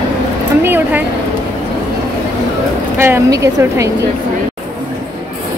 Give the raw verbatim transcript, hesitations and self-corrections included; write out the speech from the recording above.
अम्मी उठाए। अरे अम्मी कैसे उठाएंगी?